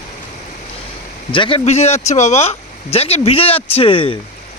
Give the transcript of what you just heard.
Jacket ভিজে যাচ্ছে বাবা, জ্যাকেট ভিজে যাচ্ছে।